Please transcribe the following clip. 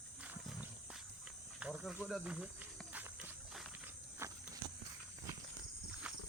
সরকার কইরা দিছে।